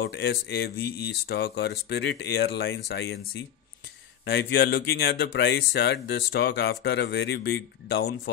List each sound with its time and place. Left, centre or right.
0.0 s speech: left
4.3 s speech: left